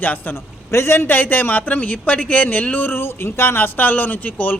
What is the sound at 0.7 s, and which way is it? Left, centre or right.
A man's voice, left.